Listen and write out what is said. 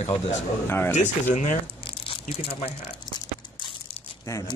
Call Disc. All right. Disc is in there. You can have my hat. Damn.